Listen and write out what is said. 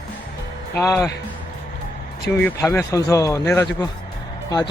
아, 지금 이 밤에 선선해가지고 아주.